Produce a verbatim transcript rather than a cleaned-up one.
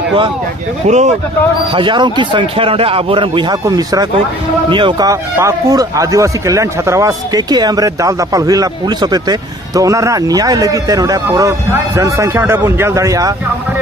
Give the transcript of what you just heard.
ᱯᱩᱨᱟᱹ हजारों की संख्या नोडे आबोरन बुहा को मिश्रा को निये ओका पाकुड़ आदिवासी कल्याण छात्रावास के के एम रे दाल दापाल हुई पुलिस होते तो ओना न्याय लगी ते नोडे पूरा जनसंख्या नोडे बन नेल दाड़िया।